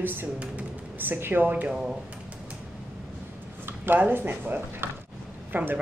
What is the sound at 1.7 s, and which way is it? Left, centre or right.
Speech, centre.